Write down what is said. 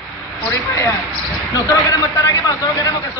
Por ahí para allá. Nosotros queremos estar aquí, pero nosotros queremos que